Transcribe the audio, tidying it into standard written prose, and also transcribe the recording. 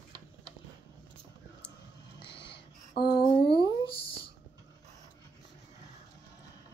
11.